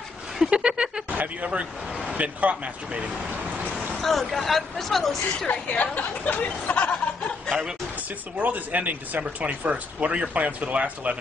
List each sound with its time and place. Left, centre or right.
0.5 s speech: right
1.1 s speech: right
4.0 s speech: centre
5.5 s a woman's voice: left
8.4 s speech: right